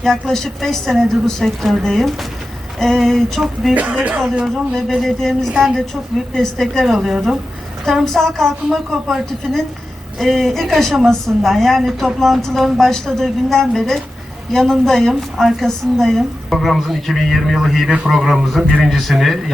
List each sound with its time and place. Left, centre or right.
0.0 s a woman's voice: centre
4.0 s speech: right
4.7 s speech: centre
5.0 s a woman's voice: centre
6.8 s a woman's voice: centre
10.2 s a woman's voice: centre